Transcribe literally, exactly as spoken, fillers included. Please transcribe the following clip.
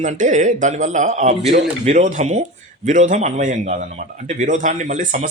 అంటే దానివల్ల ఆ విరో విరోధము విరోధం అన్వయం కాదన్నమాట. అంటే విరోధాన్ని మళ్ళీ సమస్య.